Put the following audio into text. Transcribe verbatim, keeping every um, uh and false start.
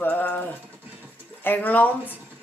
Uh, Engeland.